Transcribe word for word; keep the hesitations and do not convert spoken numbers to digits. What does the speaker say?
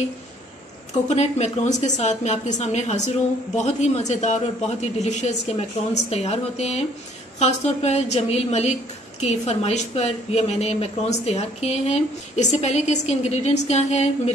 Coconut macros के साथ मैं आपके सामने हाजिर हूँ। बहुत ही मज़ेदार और बहुत ही डिलीशियस ये मैक्रोन्स तैयार होते हैं। ख़ासतौर पर जमील मलिक की फरमाइश पर ये मैंने मैक्रोन्स तैयार किए हैं। इससे पहले कि इसके इंग्रेडिएंट्स क्या हैं, मेरे।